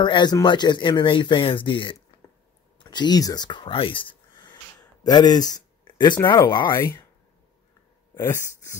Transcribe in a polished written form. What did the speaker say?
As much as MMA fans did. Jesus Christ. That is, it's not a lie. That's